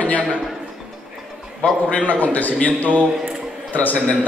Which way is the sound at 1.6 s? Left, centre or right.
Left.